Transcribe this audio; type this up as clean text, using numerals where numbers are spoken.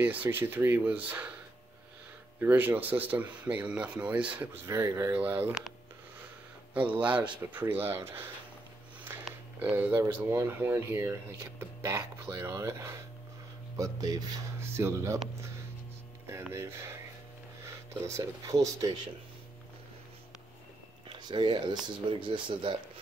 BS323 was the original system, making enough noise. It was very, very loud. Not the loudest, but pretty loud. There was the one horn here. They kept the back plate on it, but they've sealed it up, and they've done the same with the pull station. So yeah, this is what exists of that.